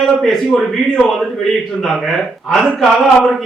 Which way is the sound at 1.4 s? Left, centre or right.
Centre.